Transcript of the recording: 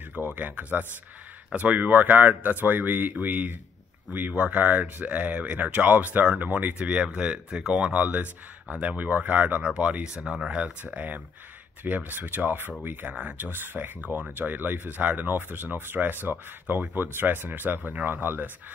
To go again, because that's why we work hard. That's why we work hard in our jobs to earn the money to be able to go on holidays, and then we work hard on our bodies and on our health to be able to switch off for a week and just fucking go and enjoy it. Life is hard enough, there's enough stress, so don't be putting stress on yourself when you're on holidays.